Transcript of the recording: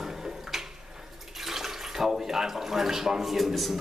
Tauche ich einfach meinen Schwamm hier ein bisschen